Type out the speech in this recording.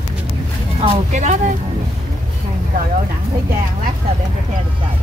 Ồ, cái đó đấy. Trời ơi, nặng thấy chang, lát sao đem cái xe được trời.